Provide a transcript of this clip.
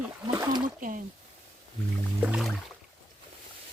มดข้าวมดแกง อืม